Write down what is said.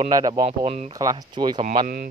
ដែរដែលបងប្អូនខ្លះជួយ comment។